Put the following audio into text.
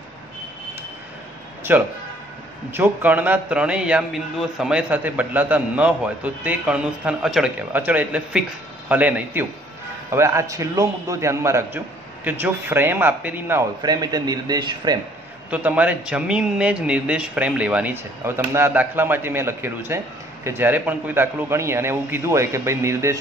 ચલો, જો કણના ત્રણેય યામ બિંદુઓ સમય સાથે બદલાતા ન હોય તો તે કણનું સ્થાન અચળ કહેવાય. અચળ એટલે ફિક્સ, હલે નહીં તેવું. હવે આ છેલ્લો મુદ્દો ધ્યાનમાં રાખજો કે જો ફ્રેમ આપેલી ના હોય, ફ્રેમ એટલે નિર્દેશ ફ્રેમ, તો તમારે જમીનને જ નિર્દેશ ફ્રેમ લેવાની છે. હવે તમને આ દાખલા માટે મેં લખેલું છે કે જ્યારે પણ કોઈ દાખલો ગણીએ અને એવું કીધું હોય કે ભાઈ નિર્દેશ